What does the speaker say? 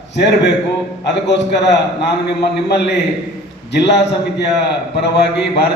ಸೇರಬೇಕು. ಅದಕ್ಕೋಸ್ಕರ ನಾನು ನಿಮ್ಮಲ್ಲಿ ಜಿಲ್ಲಾ ಸಮಿತಿಯ ಪರವಾಗಿ ಭಾರತೀಯ.